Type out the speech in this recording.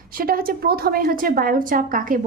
সেটা হচ্ছে প্রথমে হচ্ছে বায়ুর চাপ কাকে